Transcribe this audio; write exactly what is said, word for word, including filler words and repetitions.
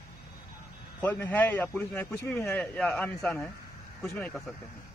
फौज में है या पुलिस में है, कुछ भी है या आम इंसान है, कुछ भी नहीं कर सकते हैं।